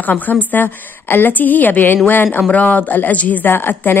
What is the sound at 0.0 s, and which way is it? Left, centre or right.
A woman's voice, left.